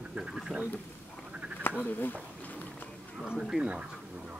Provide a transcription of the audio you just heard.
Čupinač, kurva.